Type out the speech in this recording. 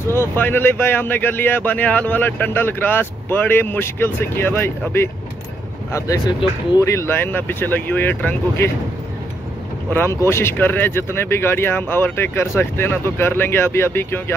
तो फाइनली भाई हमने कर लिया है बनिहाल वाला टंडल क्रॉस, बड़े मुश्किल से किया भाई। अभी आप देख सकते हो पूरी लाइन ना पीछे लगी हुई है ट्रंकों की, और हम कोशिश कर रहे हैं जितने भी गाड़ियां हम ओवरटेक कर सकते हैं ना तो कर लेंगे अभी अभी, क्योंकि।